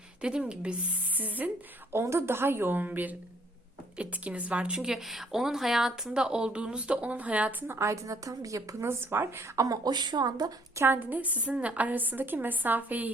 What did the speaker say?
Dediğim gibi sizin onda daha yoğun bir etkiniz var. Çünkü onun hayatında olduğunuzda onun hayatını aydınlatan bir yapınız var. Ama o şu anda kendini sizinle arasındaki mesafeyi